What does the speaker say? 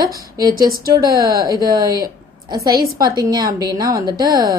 செஸ்டோட இது சைஸ் பார்த்தீங்க அப்படின்னா வந்துட்டு.